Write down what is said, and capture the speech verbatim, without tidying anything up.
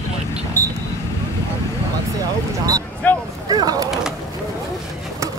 Hate.